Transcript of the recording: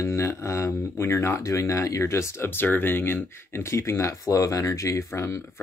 And when you're not doing that, you're just observing and keeping that flow of energy from